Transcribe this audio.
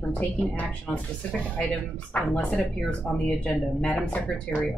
From taking action on specific items unless it appears on the agenda. Madam Secretary,